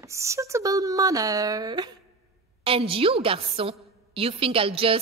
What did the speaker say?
Suitable manner. And you, garçon, you think I'll just